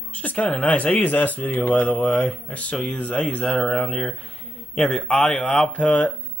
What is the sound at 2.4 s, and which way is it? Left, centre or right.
Speech, left.